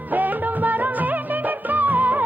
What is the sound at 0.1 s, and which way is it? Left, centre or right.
Music of bollywood, right.